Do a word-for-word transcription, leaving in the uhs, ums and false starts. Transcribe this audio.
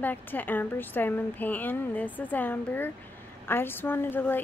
Back to Amber's Diamond Painting. This is Amber. I just wanted to let